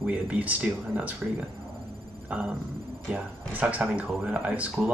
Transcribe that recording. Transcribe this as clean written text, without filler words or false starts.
We had beef stew, and that was pretty good. Yeah, it sucks having COVID. I have school.